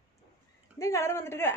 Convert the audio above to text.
ഇത് കളർ വന്നിട്ടൊരു